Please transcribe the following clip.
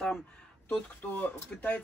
Там тот, кто пытается.